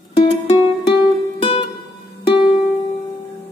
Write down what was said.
(no speech)